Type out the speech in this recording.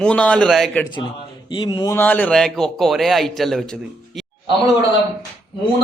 മൂന്നാല് റാക്ക് അടിച്ചിന്. ഈ മൂന്നാല് റാക്ക് ഒക്കെ ഒരേ ഐറ്റല്ലേ വെച്ചത്. നമ്മളിവിടെ.